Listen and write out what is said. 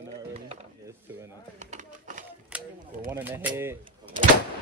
Already. Yeah, it's two in there. Well, one in the head.